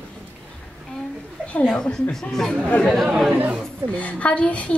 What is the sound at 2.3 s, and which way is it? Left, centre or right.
Speech, centre.